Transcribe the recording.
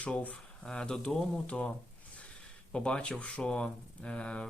Додому, то побачив, що